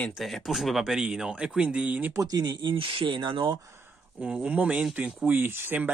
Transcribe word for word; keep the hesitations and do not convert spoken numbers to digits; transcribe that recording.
È pur sempre Paperino, e quindi i nipotini inscenano un, un momento in cui sembra